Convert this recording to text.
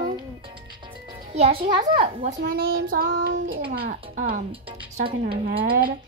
Yeah, she has that "What's My Name" song in my stuck in her head.